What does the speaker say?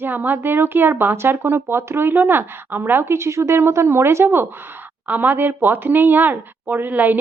যে আমাদেরও কি আর বাঁচার কোনো পথ রইল না? আমরাও কি শিশুদের মতন মরে যাব? আমাদের পথ নেই আর? পরের লাইনে।